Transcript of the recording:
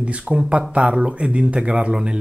Di scompattarlo e di integrarlo nelle